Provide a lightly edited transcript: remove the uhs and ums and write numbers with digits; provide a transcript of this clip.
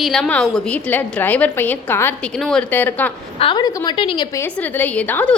இல்லாமல் அவங்க வீட்டில் டிரைவர் பையன் கார்த்திக்னு ஒருத்தன் இருக்கான். அவனுக்கு மட்டும் நீங்கள் பேசுறதுல ஏதாவது.